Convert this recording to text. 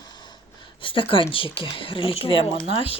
Стаканчики. Реліквія чого? монахів.